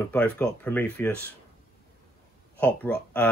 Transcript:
We've both got Prometheus hop